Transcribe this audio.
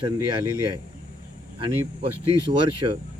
संधी आलेली आहे आणि 35 वर्ष.